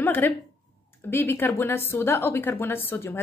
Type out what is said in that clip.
المغرب ببيكربونات الصودا أو بيكربونات الصوديوم.